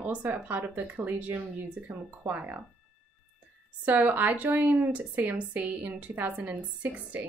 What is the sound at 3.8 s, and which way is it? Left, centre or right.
Speech, right.